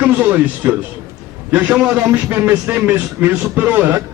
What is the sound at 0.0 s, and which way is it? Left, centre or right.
Speech, right.